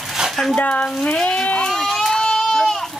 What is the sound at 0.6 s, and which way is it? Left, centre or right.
Speech, left.